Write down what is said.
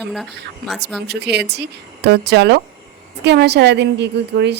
আমরা মাছ মাংস খেয়েছি। তো চলো আজকে আমরা সারাদিন কী কী করি।